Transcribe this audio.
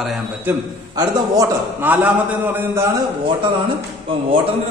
പറയാൻ പറ്റും. അടുത്ത വാട്ടർ, നാലാമത്തെ എന്ന് പറയുന്നത് എന്താണ്? വാട്ടർ ആണ്. അപ്പം വാട്ടറിന്റെ